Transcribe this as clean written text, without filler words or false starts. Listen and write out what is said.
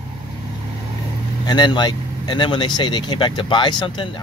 And then when they say they came back to buy something,